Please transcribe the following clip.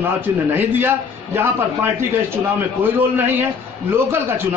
चुनाव चिन्ह नहीं दिया। यहाँ पर पार्टी का इस चुनाव में कोई रोल नहीं है, लोकल का चुनाव।